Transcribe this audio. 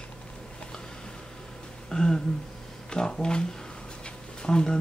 That one, and then.